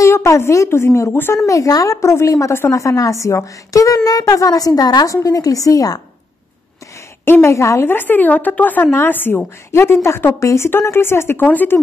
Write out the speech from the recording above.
Οι οπαδοί του δημιουργούσαν μεγάλα προβλήματα στον Αθανάσιο και δεν έπαβαν να συνταράσσουν την Εκκλησία. Η μεγάλη δραστηριότητα του Αθανάσιου για την τακτοποίηση των εκκλησιαστικών ζητημάτων.